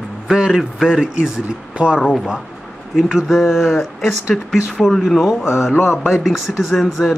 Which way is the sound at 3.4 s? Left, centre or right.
Centre.